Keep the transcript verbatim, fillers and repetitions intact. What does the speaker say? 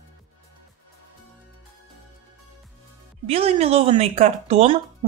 Белый мелованный картон.